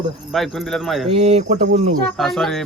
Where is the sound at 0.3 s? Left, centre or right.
Centre.